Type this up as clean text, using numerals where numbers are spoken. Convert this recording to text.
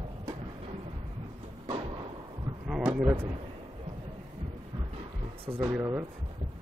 No, ładny return. Co zrobi Robert?